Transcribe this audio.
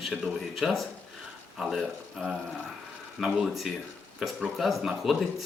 Ще довгий час, але на вулиці Каспрука знаходиться.